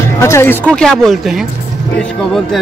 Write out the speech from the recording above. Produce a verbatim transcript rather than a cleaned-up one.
अच्छा, इसको क्या बोलते हैं? इसको बोलते हैं।